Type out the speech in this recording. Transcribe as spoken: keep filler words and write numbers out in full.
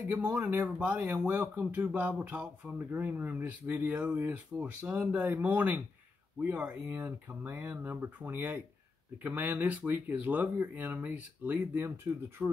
Good morning, everybody, and welcome to Bible Talk from the Green Room. This video is for Sunday morning. We are in command number twenty-eight. The command this week is love your enemies, lead them to the truth.